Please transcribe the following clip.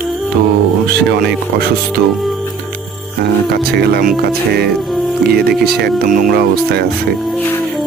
তো সে অনেক অসুস্থ। কাছে গেলাম, কাছে গিয়ে দেখি সে একদম নোংরা অবস্থায় আছে।